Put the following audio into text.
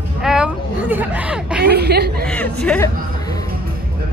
M C.